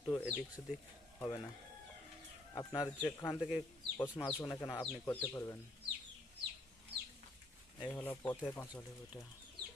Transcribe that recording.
একটু এদিক সেদিক হবে না। আপনার যেখান থেকে প্রশ্ন আসুক না কেন আপনি করতে পারবেন। এই হলো পথের পাঁচালী বইটা।